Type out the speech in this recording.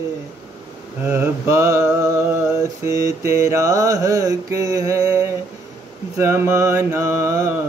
अब्बास तेरा हक है ज़माना।